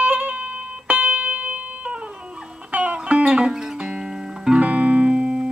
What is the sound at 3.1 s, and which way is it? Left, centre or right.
Music, right.